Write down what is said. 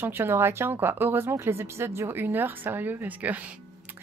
Qu'il n'y en aura qu'un, quoi. Heureusement que les épisodes durent une heure, sérieux, parce que.